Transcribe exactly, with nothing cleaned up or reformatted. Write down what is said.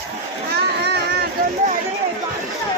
ஆ ஆ ஆ சொல்லு.